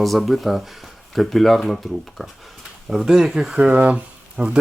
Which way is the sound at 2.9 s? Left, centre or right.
Centre.